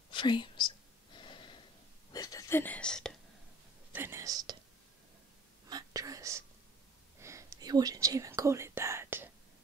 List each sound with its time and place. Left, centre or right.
0.1 s whispering: centre
3.9 s speech: centre
5.7 s whispering: centre